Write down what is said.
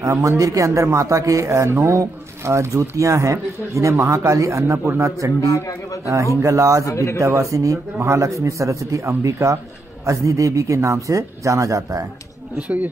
मंदिर के अंदर माता के 9 ज्योतियां हैं, जिन्हें महाकाली, अन्नपूर्णा, चंडी, हिंगलाज, विद्यावासिनी, महालक्ष्मी, सरस्वती, अंबिका, अजनी देवी के नाम से जाना जाता है।